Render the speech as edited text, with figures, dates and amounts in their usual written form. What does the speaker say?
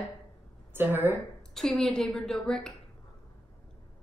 To her. Tweet me at David Dobrik.